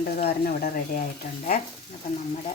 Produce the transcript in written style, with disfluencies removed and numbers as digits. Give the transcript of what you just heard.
തോരൻ ഇവിടെ റെഡി ആയിട്ടുണ്ട്. അപ്പം നമ്മുടെ